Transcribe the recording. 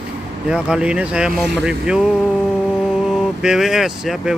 Ya, kali ini saya mau mereview BWS ya,